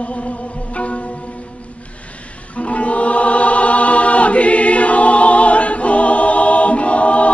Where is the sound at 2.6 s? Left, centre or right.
Left.